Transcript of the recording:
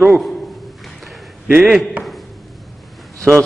Дух и с